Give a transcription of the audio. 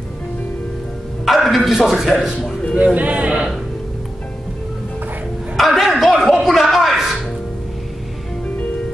I believe Jesus is here this morning. Amen. And then God opened her eyes.